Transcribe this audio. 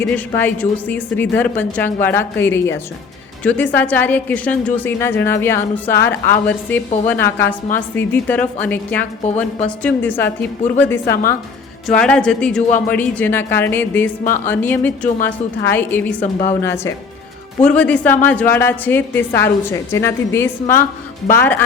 ગિરીશભાઈ જોશી શ્રીધર પંચાંગવાળા કહી રહ્યા છે. જ્યોતિષાચાર્ય કિશન જોશીના જણાવ્યા અનુસાર આ વર્ષે પવન આકાશમાં સીધી તરફ અને ક્યાંક પવન પશ્ચિમ દિશાથી પૂર્વ દિશામાં જ્વાળા જતી જોવા મળી, જેના કારણે દેશમાં અનિયમિત ચોમાસું થાય એવી સંભાવના છે. પૂર્વ દિશામાં જ્વાળા છે તે સારું છે, જેનાથી દેશમાં 12.